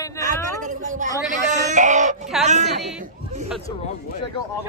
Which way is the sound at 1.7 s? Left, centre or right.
Centre.